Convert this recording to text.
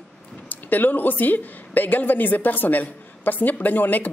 Te loolu aussi day galvaniser personnel, parce que ñëpp dañoo nekk.